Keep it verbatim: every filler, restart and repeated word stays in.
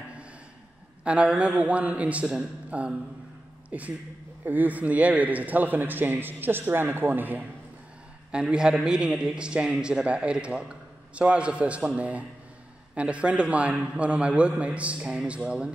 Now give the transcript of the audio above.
And I remember one incident. Um, if you, if you're from the area, there's a telephone exchange just around the corner here. And we had a meeting at the exchange at about eight o'clock. So I was the first one there. And a friend of mine, one of my workmates, came as well. And